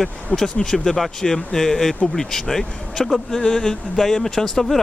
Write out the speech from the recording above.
uczestniczy w debacie publicznej, czego dajemy często wyraz.